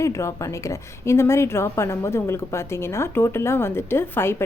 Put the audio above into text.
Draw பண்ணிக்கிறேன். இந்த மாதிரி ட்ரா பண்ணும்போது உங்களுக்கு பார்த்தீங்கன்னா டோட்டலாக வந்துட்டு 5.